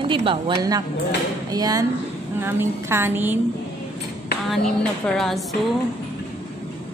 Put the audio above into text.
Hindi bawal na. Ayan, ang aming kanin. 6 na peraso.